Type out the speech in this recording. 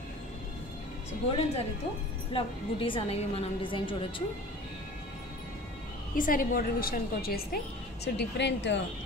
So golden జరీతో ఇలా బుటీస్ అనేవి మనం డిజైన్ చూడొచ్చు. ఈ సారీ బోర్డర్ విషయానికి వచ్చేస్తే సో డిఫరెంట్.